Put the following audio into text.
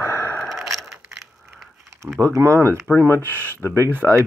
Pokemon is pretty much the biggest IP